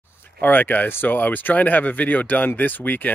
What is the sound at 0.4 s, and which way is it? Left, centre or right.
Speech, left.